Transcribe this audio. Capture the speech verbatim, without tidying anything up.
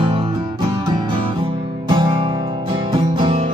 (no speech)